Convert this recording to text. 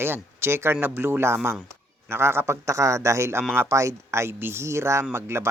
Ayan, checker na blue lamang. Nakakapagtaka dahil ang mga pied ay bihira maglabas.